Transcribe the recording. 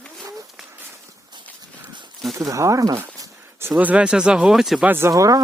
Ну тут гарно. Село зветься Загорці, бач, за горами.